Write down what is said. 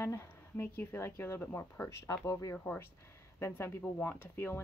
Make you feel like you're a little bit more perched up over your horse than some people want to feel when